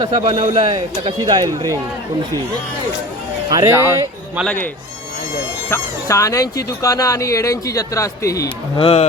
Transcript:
तसा बनवलाय तर कशी जाईल रिंग तुमची? अरे मला घे. शहाण्यांची दुकानं आणि येड्यांची जत्रा असते ही.